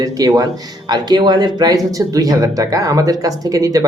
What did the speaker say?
K1। আর K1 এর price হচ্ছে 2000 টাকা। আমাদের কাছ থেকে নিতে।